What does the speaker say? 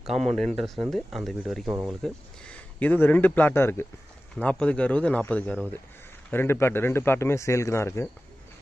Compound என்ட்ரன்ஸ்லேருந்து அந்த வீடு வரைக்கும் வரும் உங்களுக்கு. இது வந்து ரெண்டு பிளாட்டாக இருக்குது. 40க்கு 60, 40க்கு 60, ரெண்டு பிளாட். ரெண்டு பிளாட்டுமே சேலுக்கு தான் இருக்குது.